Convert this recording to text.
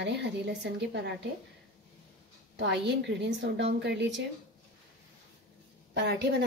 रहे हैं हरे लहसुन के पराठे। तो आइए ingredients note down कर लीजिए। पराठे बना।